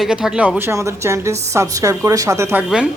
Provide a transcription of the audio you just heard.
লেগে থাকলে অবশ্যই আমাদের চ্যানেলটি সাবস্ক্রাইব করে সাথে থাকবেন।